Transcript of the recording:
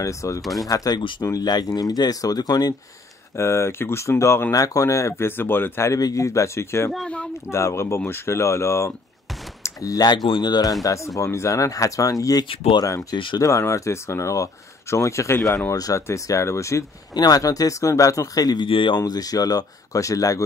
استفاده کنید. حتی اگه گوشتون lag نمی‌ده استفاده کنید که گوشتون داغ نکنه، FPS بالاتری بگیرید. بچه که در واقع با مشکل حالا lag و اینا دارن دست و پا می‌زنن، حتما یک بارم که شده برنامه رو تست کنن. آقا شما که خیلی برنامه رو شاید تست کرده باشید، اینم حتما تست کنید. براتون خیلی ویدیوی آموزشی حالا کاهش lag.